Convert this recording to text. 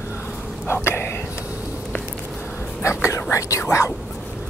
Okay. I'm gonna write you out.